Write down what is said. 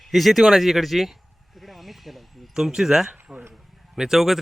ही शेती कोणाची इकडची? तिकडे आम्हीच केलं. तुमचीच आहे? मी चौघच.